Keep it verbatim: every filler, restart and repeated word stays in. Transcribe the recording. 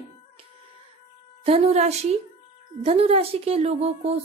धनु राशि। धनु राशि के लोगों को।